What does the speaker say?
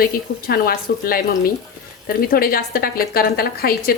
की खूप छान वास सुटलाय मम्मी. तर मी थोडे जास्त टाकलेत कारण त्याला खायचे.